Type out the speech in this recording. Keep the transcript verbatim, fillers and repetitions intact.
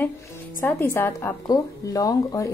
साथ ही साथ आपको लौंग और।